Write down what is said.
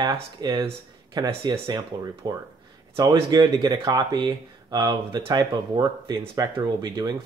Ask is, can I see a sample report? It's always good to get a copy of the type of work the inspector will be doing.